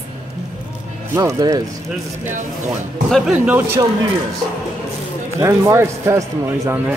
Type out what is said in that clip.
No, there is. There's a space. One. Type in No Chill New Year's. And Mark's testimony's on there.